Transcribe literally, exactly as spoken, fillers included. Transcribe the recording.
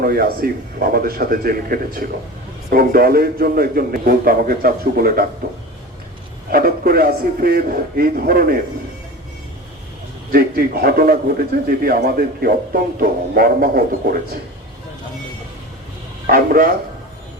ওই আসিফ আমাদের সাথে জেল খেটেছিল এবং দলের জন্য একজন বলতো, আমাকে চাচু বলে ডাকতো। হঠাৎ করে আসিফের এই ধরনের যে একটি ঘটনা ঘটেছে, যেটি আমাদেরকে অত্যন্ত মর্মাহত করেছে। আমরা।